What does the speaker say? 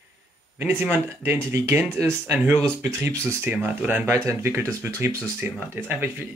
Wenn jetzt jemand, der intelligent ist, ein höheres Betriebssystem hat oder ein weiterentwickeltes Betriebssystem hat, jetzt einfach,